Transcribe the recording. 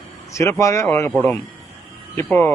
சிறப்பாக வழங்கப்படும். இப்போ.